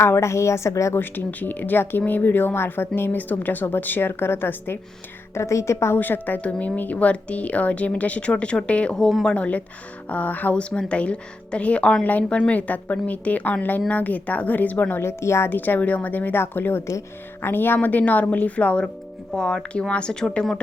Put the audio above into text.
आवड आहे या सगळ्या गोष्टींची, ज्या की मी व्हिडिओमार्फत नेहमीच तुमच्यासोबत शेअर करत असते. तर आता इथे पाहू शकताय तुम्ही, मी वरती जे म्हणजे असे छोटे छोटे होम बनवलेत, हाऊस म्हणता येईल. तर हे ऑनलाईन पण मिळतात, पण मी ते ऑनलाईन न घेता घरीच बनवलेत. या आधीच्या व्हिडिओमध्ये मी दाखवले होते. आणि यामध्ये normally flower pot किंवा असं छोटे मोठं.